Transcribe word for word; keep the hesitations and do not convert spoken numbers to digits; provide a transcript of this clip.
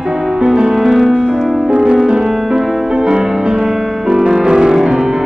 (no speech)